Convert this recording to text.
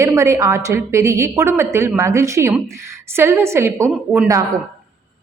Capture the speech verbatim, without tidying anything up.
நேர்மறை ஆற்றல் பெருகி குடும்பத்தில் மகிழ்ச்சியும் செல்வ செழிப்பும் உண்டாகும்.